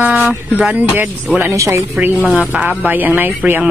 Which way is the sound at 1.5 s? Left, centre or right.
Right.